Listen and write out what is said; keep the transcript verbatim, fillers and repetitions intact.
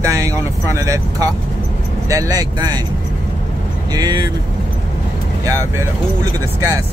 Thing on the front of that car. That leg thing. You hear me? Y'all better. Ooh, look at the sky.